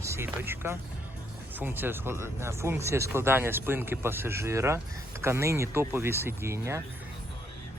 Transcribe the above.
Сіточка, функція складання спинки пасажира, тканині топові сидіння.